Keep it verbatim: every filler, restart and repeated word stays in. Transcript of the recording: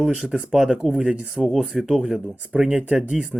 Залишити спадок у вигляді свого світогляду, сприйняття дійсності.